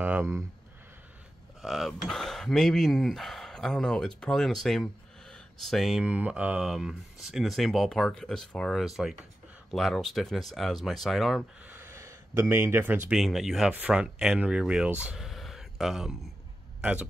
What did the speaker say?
Maybe, I don't know, it's probably in the same ballpark as far as like lateral stiffness as my sidearm. The main difference being that you have front and rear wheels as